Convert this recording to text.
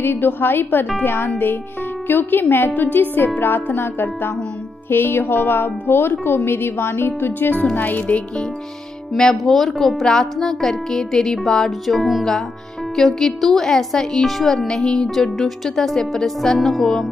मेरी दुहाई पर ध्यान दे, क्योंकि मैं तुझी से प्रार्थना करता हूँ। हे यहोवा, भोर को मेरी वाणी तुझे सुनाई देगी। मैं भोर को प्रार्थना करके तेरी बाट जोहूंगा, क्योंकि तू ऐसा ईश्वर नहीं जो दुष्टता से प्रसन्न हो।